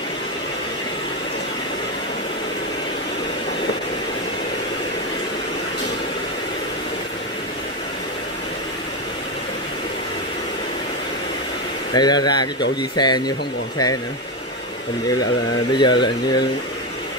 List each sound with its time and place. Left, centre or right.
11.9 s speech: centre
15.7 s speech: centre